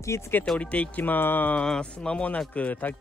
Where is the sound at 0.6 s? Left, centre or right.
Left.